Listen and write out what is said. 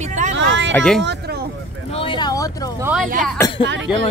¿A quién? Otro. No era otro. No, el de ¿Quién lo